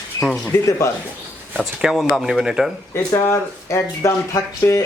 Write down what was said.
দিতে পারবো। আচ্ছা, কেমন দাম নেবেন এটার? এটার এক দাম থাকবে।